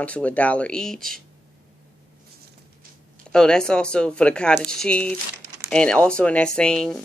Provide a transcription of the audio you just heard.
To $1 each. Oh, that's also for the cottage cheese. And also in that same